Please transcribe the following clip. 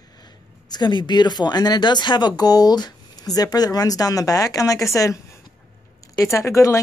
It's going to be beautiful. And then it does have a gold zipper that runs down the back. And like I said, it's at a good length.